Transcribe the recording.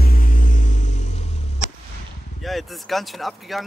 Ja, jetzt ist es ganz schön abgegangen.